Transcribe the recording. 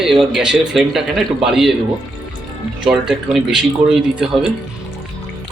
এবার গ্যাসের ফ্লেমটাকে না একটু বাড়িয়ে দেবো, জলটা একটুখানি বেশি করেই দিতে হবে।